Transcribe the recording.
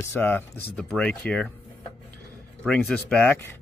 This is the brake here. Brings this back.